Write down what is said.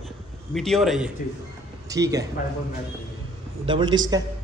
Meteor है ये, ठीक है, डबल डिस्क है।